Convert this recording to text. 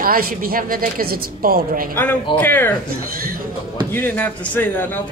I should be having that deck because it's Ball Dragon. I don't care. You didn't have to say that. And I'll